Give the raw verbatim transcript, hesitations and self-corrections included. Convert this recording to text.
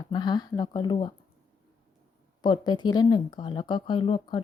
นะคะ แล้วก็รวบ ปลดไปทีละหนึ่งก่อนแล้วก็ค่อยรวบเข้า